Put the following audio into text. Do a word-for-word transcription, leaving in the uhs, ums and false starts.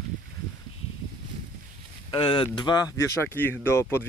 E, dwa wieszaki do podwieszania.